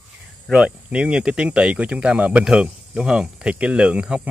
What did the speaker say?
Rồi, nếu như cái tuyến tụy của chúng ta mà bình thường, đúng không? Thì cái lượng hormone.